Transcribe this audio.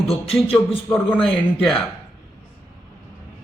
Dakshin 24 Pargana entire.